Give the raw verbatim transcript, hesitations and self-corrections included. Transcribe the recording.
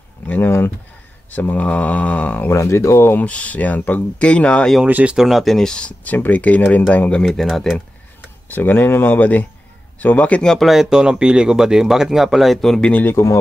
Ganyan. Sa mga one hundred ohms. Yan. Pag K na, yung resistor natin is, siyempre K na rin tayo gamitin natin. So, ganun yung mga buddy. So, bakit nga pala ito napili ko, buddy? Bakit nga pala ito binili ko, mga